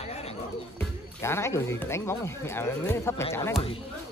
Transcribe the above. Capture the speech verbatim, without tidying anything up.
Chả nái kiểu gì, đánh bóng này mẹ mới thấp là chả nái kiểu gì.